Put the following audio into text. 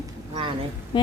ผ้าเนี่ย